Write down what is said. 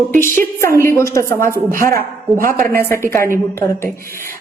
छोटीशीच चांगली गोष्ट समाज उभा करण्यासाठी कारणीभूत ठरते.